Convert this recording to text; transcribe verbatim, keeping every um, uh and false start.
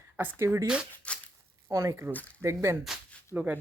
আজকে ভিডিও অনেক রুই দেখবেন। Look.